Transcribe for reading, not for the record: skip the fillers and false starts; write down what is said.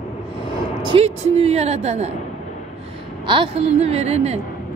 Tütünü yaradana, aklını verene.